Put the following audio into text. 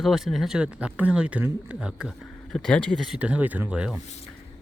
봤을 때는 현재가 나쁜 생각이 드는, 아까 대안책이 될 수 있다는 생각이 드는 거예요.